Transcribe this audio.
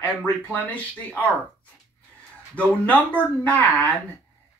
And replenish the earth. The number 9